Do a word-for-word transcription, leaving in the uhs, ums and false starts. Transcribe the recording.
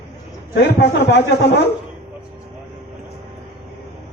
Chairperson బాధ్యతను.